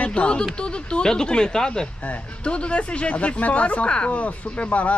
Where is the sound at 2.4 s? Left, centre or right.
Left.